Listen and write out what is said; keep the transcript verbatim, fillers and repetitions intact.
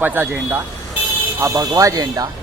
बाप्पाचा झेंडा, हा भगवा झेंडा.